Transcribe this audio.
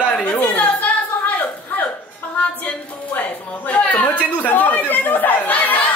烂礼物。我记得虽然说他有帮他监督，哎，怎么会？怎么会监督成这种部分？